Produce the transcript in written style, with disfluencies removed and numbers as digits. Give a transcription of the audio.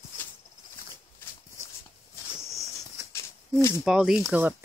There's a bald eagle up